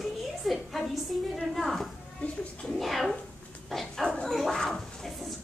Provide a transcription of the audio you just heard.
Use it. Have you seen it or not? No. But oh wow, this is